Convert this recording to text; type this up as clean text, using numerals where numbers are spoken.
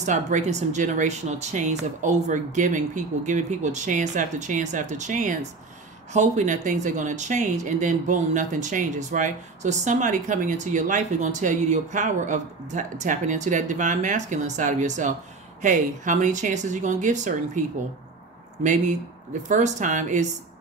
Start breaking some generational chains of over giving people, giving people chance after chance after chance, hoping that things are going to change, and then boom, nothing changes, right? So somebody coming into your life is going to tell you your power of tapping into that divine masculine side of yourself. Hey, how many chances are you going to give certain people? Maybe the first time is